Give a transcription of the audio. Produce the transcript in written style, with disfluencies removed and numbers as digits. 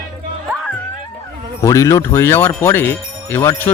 হরিলোট হয়ে যাওয়ার পরে এবার।